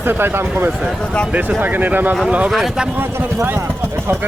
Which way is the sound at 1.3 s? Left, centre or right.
Right.